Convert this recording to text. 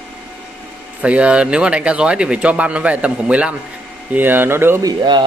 Phải nếu mà đánh cá giói thì phải cho băm nó về tầm khoảng 15 thì nó đỡ bị.